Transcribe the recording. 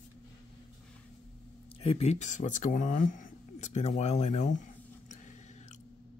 Hey peeps, what's going on? It's been a while, I know.